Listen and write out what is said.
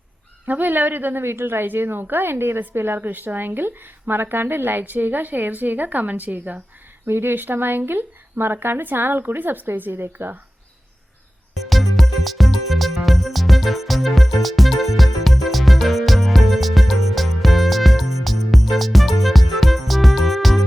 അപ്പോൾ എല്ലാവരും ഇതൊന്ന് വീട്ടിൽ ട്രൈ ചെയ്ത് നോക്കുക. എന്റെ ഈ റെസിപ്പി എല്ലാവർക്കും ഇഷ്ടമായെങ്കിൽ മറക്കാണ്ട് ലൈക്ക് ചെയ്യുക, ഷെയർ ചെയ്യുക, കമൻറ്റ് ചെയ്യുക. വീഡിയോ ഇഷ്ടമായെങ്കിൽ മറക്കാണ്ട് ചാനൽ കൂടി സബ്സ്ക്രൈബ് ചെയ്തേക്കുക.